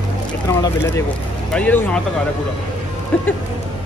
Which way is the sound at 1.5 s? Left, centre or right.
Centre.